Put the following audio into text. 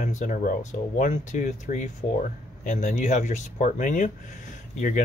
In a row. So 1, 2, 3, 4, and then you have your support menu. You're going